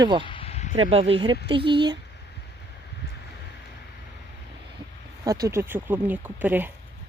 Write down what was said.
Треба вигребти її. А тут оцю клубніку.